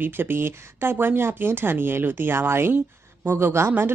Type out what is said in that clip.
ဖြစ်ပြီးတိုက်ပွဲများပြင်းထန်နေတယ်လို့သိရပါတယ်။မိုးကုတ်ကမန္တ